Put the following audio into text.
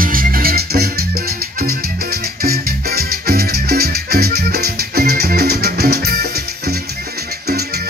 (no speech)